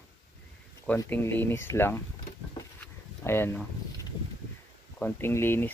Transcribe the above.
Konting linis lang. Ayan o. Konting linis.